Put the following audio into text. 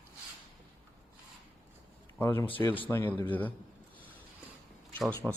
Aracımız şehir dışından geldi bize de. Çalışması.